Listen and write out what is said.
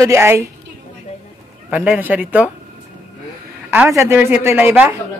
Di ay. Panday na siya dito. Ah, sa Diversity Ilay ba?